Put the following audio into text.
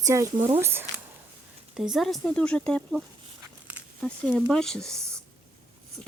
Обіцяють мороз, та й зараз не дуже тепло. А я бачу,